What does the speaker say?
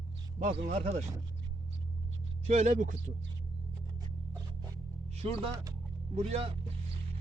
Bakın arkadaşlar. Şöyle bir kutu. Şurada buraya.